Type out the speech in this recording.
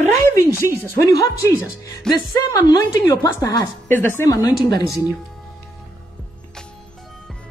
Arrive in Jesus, when you have Jesus, the same anointing your pastor has is the same anointing that is in you.